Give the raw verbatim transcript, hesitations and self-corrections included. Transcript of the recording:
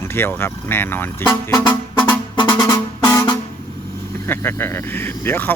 เที่ยวครับ แน่นอนจริงๆ เดี๋ยวเข้า